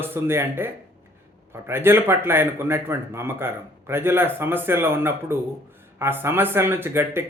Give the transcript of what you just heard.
వస్తుంది అంటే ప్రజల పట్ల ఆయనకున్నటువంటి మమకారం, ప్రజల సమస్యల్లో ఉన్నప్పుడు ఆ సమస్యల నుంచి.